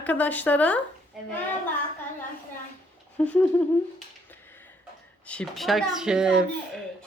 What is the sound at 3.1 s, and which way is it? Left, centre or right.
Speech, centre.